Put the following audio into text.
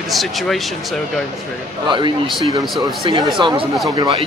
The situations they were going through. Like when you see them sort of singing the songs and they're talking about